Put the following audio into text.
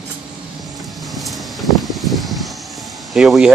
Here we